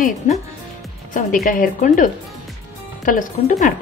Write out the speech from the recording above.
ಇದನ್ನ ಸೌಂತಿಕಾಯಿ ಹೇರ್ಕೊಂಡು ಕಲಸ್ಕೊಂಡು ಮಾಡ್ಕೊ.